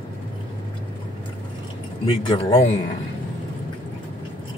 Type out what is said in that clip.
Mie gerlong.